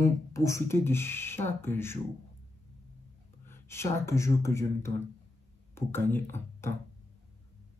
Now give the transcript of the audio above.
Profitez de chaque jour. Chaque jour que Dieu nous donne pour gagner en temps.